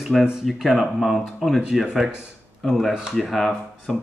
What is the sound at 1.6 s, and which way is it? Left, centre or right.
Speech, centre.